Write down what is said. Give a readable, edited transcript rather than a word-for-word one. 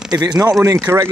If it's not running correctly